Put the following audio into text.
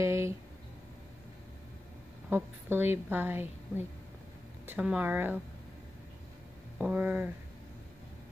Hopefully by like tomorrow or.